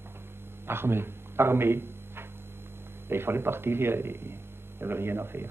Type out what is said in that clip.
Armé. Armé. Et il fallait partir, il n'y avait rien à faire.